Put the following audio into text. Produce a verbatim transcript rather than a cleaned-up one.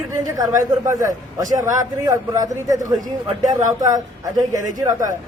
तेंचे कारवाय करपाक जाय. अशें रात्री रात्री ते खंयची अड्ड्यार रावता आनी थंय गॅरेजीर रावता.